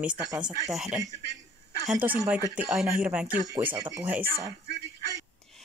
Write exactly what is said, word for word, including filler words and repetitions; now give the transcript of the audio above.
Lähestymistapansa tähden. Hän tosin vaikutti aina hirveän kiukkuiselta puheissaan.